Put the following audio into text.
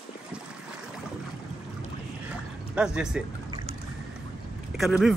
That's just it. It can be a bit.